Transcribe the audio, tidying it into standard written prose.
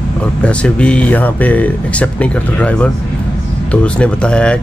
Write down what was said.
और पैसे भी यहाँ पे एक्सेप्ट नहीं करता ड्राइवर। तो उसने बताया है।